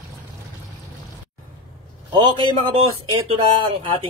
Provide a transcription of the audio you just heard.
Okay mga boss, eto na ang ating